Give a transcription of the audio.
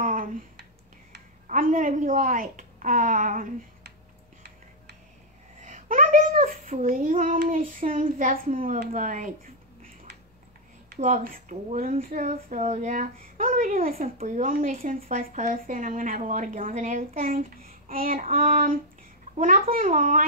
I'm gonna be like, when I'm doing those free roam missions, that's more of like a lot of stores and stuff. So yeah, I'm gonna be doing some free roam missions first person. I'm gonna have a lot of guns and everything. And when I play online,